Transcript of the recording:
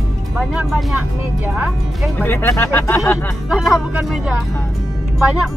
Banyak-banyak meja, eh, banyak meja. Salah, bukan meja. Banyak.